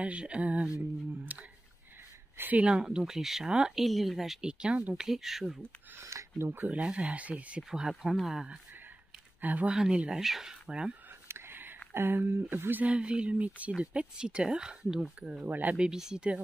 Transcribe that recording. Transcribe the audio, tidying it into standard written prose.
Félin, donc les chats, et l'élevage équin, donc les chevaux. Donc là, c'est pour apprendre à avoir un élevage, voilà. Vous avez le métier de pet sitter, donc voilà, babysitter.